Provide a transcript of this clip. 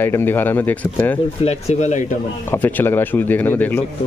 Item दिखा रहा है, मैं देख सकते हैं। Full flexible item है, काफ़ी अच्छा लग रहा है शूज़ देखने में, देख लो।